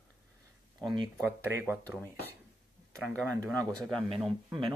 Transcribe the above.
Ogni 3-4 mesi. Francamente è una cosa che a me non